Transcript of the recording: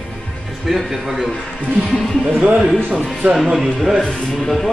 Хуяк ты отвалилась. Я же говорю, видишь, он специально ноги убирает, если будет отвал.